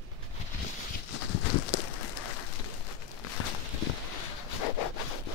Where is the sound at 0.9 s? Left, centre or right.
Left.